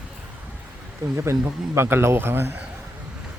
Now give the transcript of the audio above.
ตรงนี้จะเป็นพวกบังกะโลครับ